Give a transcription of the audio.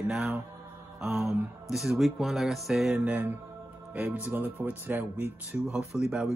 Now, this is week one, like I said, and then maybe just gonna look forward to that week two. Hopefully by week